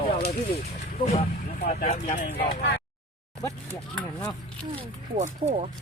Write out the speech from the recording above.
เบิดเขียดเหมือนเนาะ ปวดโผ